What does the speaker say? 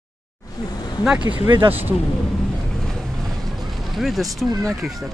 Накихт ви дастур. Ви дастур накихт.